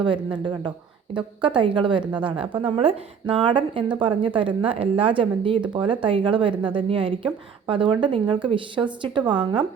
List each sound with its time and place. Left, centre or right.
0.4 s speech: centre